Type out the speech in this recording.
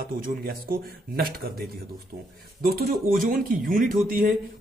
Ozone gas को नष्ट कर देती है। दोस्तों जो ओजोन की यूनिट होती है